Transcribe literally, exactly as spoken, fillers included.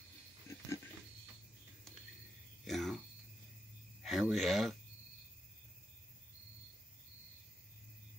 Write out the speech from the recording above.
You know, here we have.